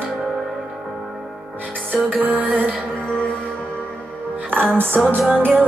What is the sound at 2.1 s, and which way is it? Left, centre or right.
Music, right.